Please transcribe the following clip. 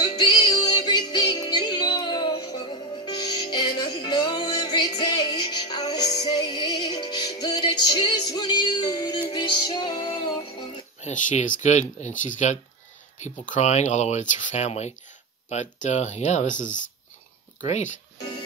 Be everything and more. And I know every day I say it, but I just want you to be sure. And she is good, and she's got people crying, although it's her family. But yeah, this is great.